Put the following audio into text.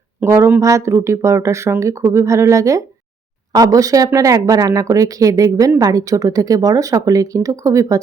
গরম ভাত, রুটি, পরোটার সঙ্গে খুবই ভালো লাগে। অবশ্যই আপনারা একবার রান্না করে খেয়ে দেখবেন, বাড়ির ছোট থেকে বড় সকলেই কিন্তু খুবই পছন্দ।